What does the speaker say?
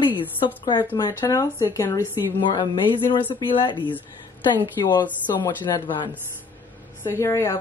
Please subscribe to my channel so you can receive more amazing recipes like these. Thank you all so much in advance. So here I have